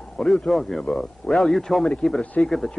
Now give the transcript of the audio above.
What are you talking about? Well, you told me to keep it a secret that you